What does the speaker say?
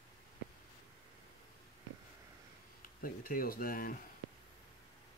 I think the tail's done.